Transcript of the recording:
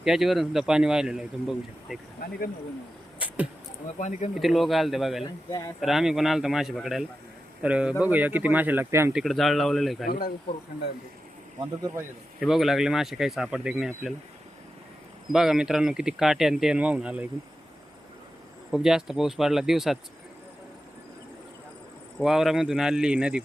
याच्यावरून सुद्धा पाणी वाहिलेलं आहे, तुम्ही बघू शकता इकडे. पाणी कमी होतं, पाणी कमी. किती लोक आले ते बघायला. तर आम्ही पण आलतो मासे पकडायला. तर बघूया किती मासे लागते. आम्ही तिकडे जाळ लावलेलं आहे खाली. ते बघू लागले मासे काही सापडते की नाही आपल्याला. बघा मित्रांनो, किती काटे आणि ते वाहून आलं इकडून. खूप जास्त पाऊस पडला दिवसात. वावरामधून आली नदी.